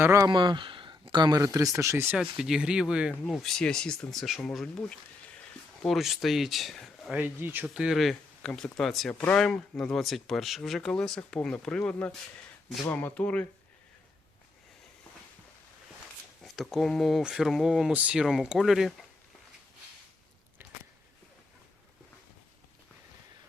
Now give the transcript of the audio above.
Рама, камери 360, підігріви, ну, всі асістенси, що можуть бути. Поруч стоїть ID4, комплектація Prime на 21 вже колесах, повноприводна, два мотори в такому фірмовому сірому кольорі.